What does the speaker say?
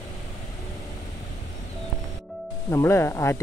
നമ്മൾ.